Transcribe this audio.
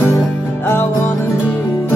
I wanna be.